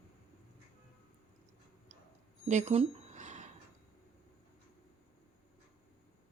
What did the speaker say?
দেখুন।